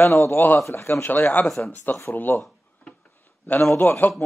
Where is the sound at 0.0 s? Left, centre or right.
Left.